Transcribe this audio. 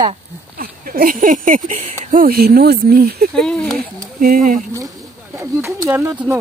Oh, he knows me. Yeah. You think you are not know?